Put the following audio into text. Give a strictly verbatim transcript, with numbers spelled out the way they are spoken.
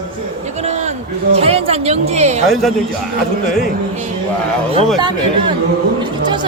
이거는 자연산 영지예요. 자연산 영지. 아, 좋네. 와, 어마어마하게 크네. 따면은 이렇게 쪄서.